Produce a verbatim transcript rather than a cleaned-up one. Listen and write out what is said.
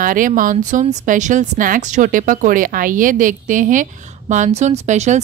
रहे monsoon special snacks छोटे पकोड़े। आइए देखते हैं मानसून स्पेशल।